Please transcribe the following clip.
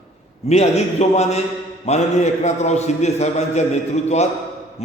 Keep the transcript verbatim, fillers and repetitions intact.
मी अधिक जोमाने माननीय एकनाथराव शिंदे साहेबांच्या नेतृत्वात.